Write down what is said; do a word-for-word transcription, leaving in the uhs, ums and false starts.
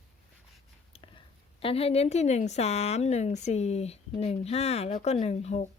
แอนให้เน้นที่ หนึ่ง สาม หนึ่ง สี่ หนึ่ง ห้า แล้วก็ หนึ่ง หก